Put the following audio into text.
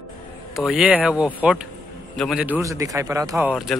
तो ये है वो फोर्ट जो मुझे दूर से दिखाई पड़ा था और जल्द।